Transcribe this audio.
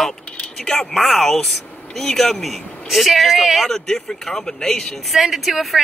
You got Miles, then you got me. It's just a lot of different combinations. Send it to a friend.